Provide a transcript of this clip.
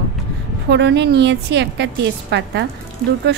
ফোড়নে নিয়েছি একটা তেজপাতা, দুটো।